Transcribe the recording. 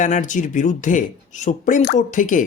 ব্যানার্জির বিরুদ্ধে supreme court থেকে।